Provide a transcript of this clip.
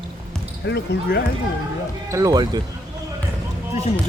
Hello Gold야? Hello World야? Hello World. 뜻이 뭐지?